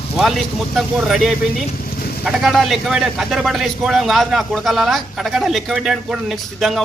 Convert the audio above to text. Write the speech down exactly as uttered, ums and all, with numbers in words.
వాళ్ళ లిస్ట్ మొత్తం కూడా రెడీ అయిపోయింది. కటకట లెక్క పెట్ట, కద్దరు బట్టలు వేసుకోవడం కాదు నా కొడకల్లా, కటకట లెక్క పెట్టడానికి కూడా నెక్స్ట్ సిద్ధంగా.